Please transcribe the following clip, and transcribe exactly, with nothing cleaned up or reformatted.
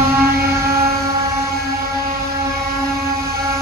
(no speech)